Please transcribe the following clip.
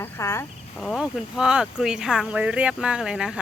นะคะโอ้คุณพ่อกรุยทางไว้เรียบมากเลยนะคะ